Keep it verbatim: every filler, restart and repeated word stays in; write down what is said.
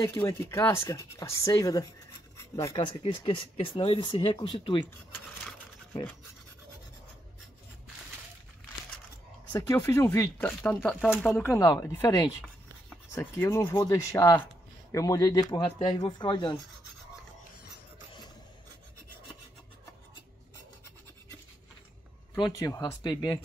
Aqui o entre-casca, a seiva da, da casca aqui, porque, porque senão ele se reconstitui. É. Isso aqui eu fiz um vídeo, tá, tá, tá, tá, tá no canal, é diferente. Isso aqui eu não vou deixar, eu molhei depois a terra e vou ficar olhando. Prontinho, raspei bem aqui.